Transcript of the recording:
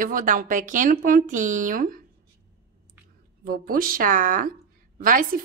Eu vou dar um pequeno pontinho, vou puxar, vai se